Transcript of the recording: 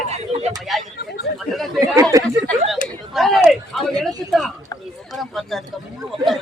எப்பயா இருக்கு? அவன் எனக்கு தான். நீ விவரம் பத்தாது, கம்முன்னு உட்காரு.